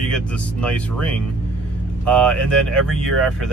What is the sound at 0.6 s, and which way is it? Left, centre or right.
Speech, centre.